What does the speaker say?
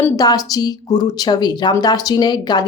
દાસજી ગુરુ છવિ રામદાસજીને ગાદી.